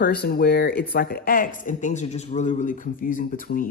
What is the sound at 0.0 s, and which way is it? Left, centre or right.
Speech, left.